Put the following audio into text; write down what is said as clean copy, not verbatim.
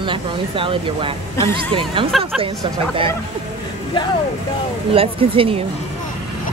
Macaroni salad, you're whack. I'm just kidding. I'm gonna stop saying stuff like that. Go, go. Let's continue.